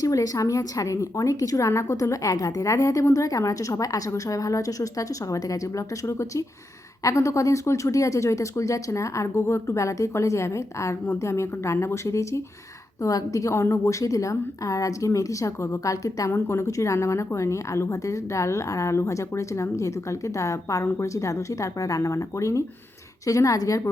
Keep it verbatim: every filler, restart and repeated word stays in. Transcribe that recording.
বলে স্বামী আর ছাড়েনি, অনেক কিছু রান্না করতে হলো এক হাতে। রাধে রাধে বন্ধুরা, কেমন আছো সবাই? আশা করি সবাই ভালো আছো, সুস্থ আছো। সকাল থেকে আজকে ব্লগটা শুরু করছি। এখন তো কদিন স্কুল ছুটি আছে, জয়িতা স্কুল যাচ্ছে না, আর গোগো একটু বেলাতেই কলেজে যাবে। তার মধ্যে আমি এখন রান্না বসিয়ে দিয়েছি। তো একদিকে অন্ন বসিয়ে দিলাম, আর আজকে মেথি শাক করবো। কালকে তেমন কোনো কিছুই রান্নাবান্না করিনি, আলু ভাতের ডাল আর আলু ভাজা করেছিলাম, যেহেতু কালকে দা পালন করেছি দ্বাদশী, তারপরে রান্নাবান্না করিনি, সেই জন্য আজকে আর।